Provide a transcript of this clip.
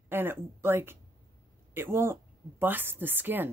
And it, like, it won't bust the skin.